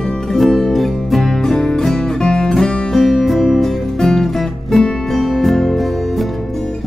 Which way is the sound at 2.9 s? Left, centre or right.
Centre.